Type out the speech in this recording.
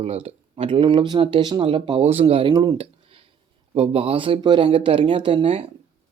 മറ്റുള്ള ക്ലബ്സിന് അത്യാവശ്യം നല്ല പവേഴ്സും കാര്യങ്ങളും ഉണ്ട്. അപ്പോൾ ബാഴ്സ ഇപ്പോൾ രംഗത്തിറങ്ങിയാൽ തന്നെ.